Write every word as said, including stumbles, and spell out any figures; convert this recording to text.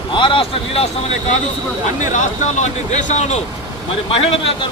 ఆ రాష్ట్రం, ఈ రాష్ట్రం అనే కాదు, అన్ని రాష్ట్రాల్లో, అన్ని దేశాలలో మరి మహిళల మీద.